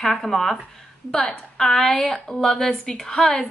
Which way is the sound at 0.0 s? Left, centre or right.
Centre.